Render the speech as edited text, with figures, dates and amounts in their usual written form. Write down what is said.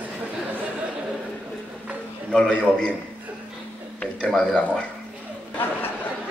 No lo llevo bien, el tema del amor.